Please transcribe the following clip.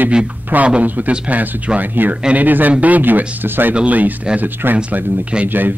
Give you problems with this passage right here, and it is ambiguous, to say the least, as it's translated in the KJV.